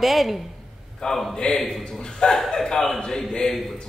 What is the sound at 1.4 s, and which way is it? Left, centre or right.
Speech, centre.